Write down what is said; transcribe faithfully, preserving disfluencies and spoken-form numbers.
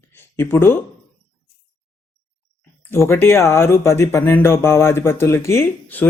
ఇప్పుడు ఒకటి, ఆరు, పది, పన్నెండవ భావాధిపతులకి.